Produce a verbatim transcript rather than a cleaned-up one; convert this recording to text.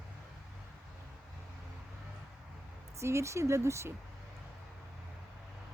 Ці вірші для душі.